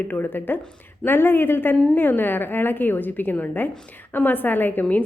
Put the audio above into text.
ഇട്ട് കൊടുത്തിട്ട് നല്ല രീതിയിൽ തന്നെ ഒന്ന് ഇളക്കി യോജിപ്പിക്കുന്നുണ്ട്. ആ മസാലയ്ക്ക് മീൻസ്.